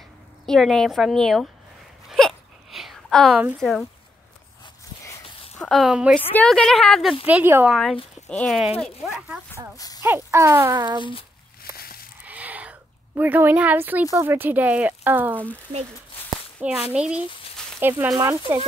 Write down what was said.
Your name from you. We're still going to have the video on, and wait, what house? Oh. Hey, we're going to have a sleepover today. Maybe. Yeah, maybe if my mom says.